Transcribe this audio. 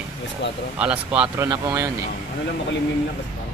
Alas 4. Alas 4 na po ngayon eh. Ano lang, makulimlim lang kasi parang.